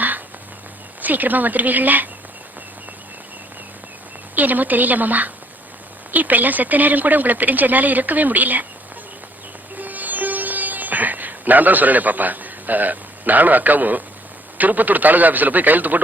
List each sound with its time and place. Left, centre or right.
1.0 s speech: right
4.4 s speech: right
9.7 s sitar: right
14.6 s speech: right